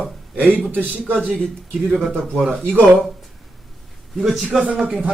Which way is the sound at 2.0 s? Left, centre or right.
Centre.